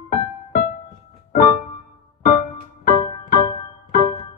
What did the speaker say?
(no speech)